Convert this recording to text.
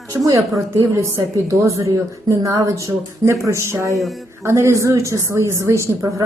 Чому я противлюся, підозрюю, ненавиджу, не прощаю, аналізуючи свої звичні програми.